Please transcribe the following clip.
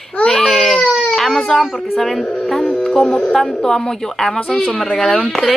De Amazon, porque saben como tanto amo yo Amazon. So me regalaron tres.